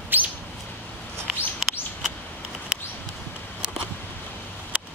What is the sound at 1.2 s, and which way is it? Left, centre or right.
Chirp, centre.